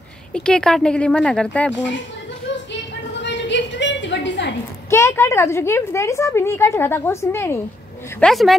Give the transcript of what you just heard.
ये केक काटने के लिए मना करता है बोल। केक कटगा तुझे गिफ्ट देनी, सब नहीं कटगा था कुछ नहीं देनी। वैसे मैं।